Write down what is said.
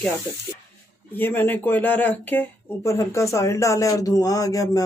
क्या करती हूँ। ये मैंने कोयला रख के ऊपर हल्का सा ऑयल डाला है और धुआं आ गया। मैं।